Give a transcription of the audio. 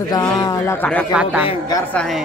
La garrapata. Garzas.